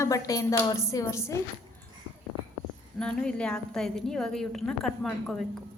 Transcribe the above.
ಬಟ್ಟೆಯಿಂದ ಒರೆಸಿ ಒರೆಸಿ ನಾನು ಇಲ್ಲಿ ಹಾಕ್ತಾಯಿದ್ದೀನಿ. ಇವಾಗ ಯೂಟ್ರನ್ನ ಕಟ್ ಮಾಡ್ಕೋಬೇಕು.